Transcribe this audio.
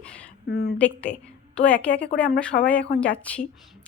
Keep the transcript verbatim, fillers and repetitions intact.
দেখতে। তো একে একে করে আমরা সবাই এখন যাচ্ছি।